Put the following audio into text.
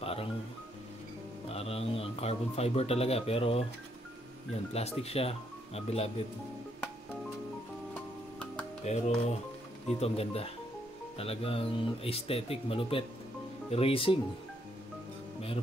Parang carbon fiber talaga, pero yan, plastic siya, mga beloved. Pero dito ang ganda. Talagang aesthetic, malupit. Racing. Meron.